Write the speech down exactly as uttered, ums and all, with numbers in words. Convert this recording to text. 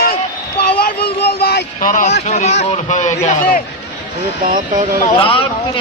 Powerful গোল ভাই। সরাসরি গোল হয়ে গেল। চার।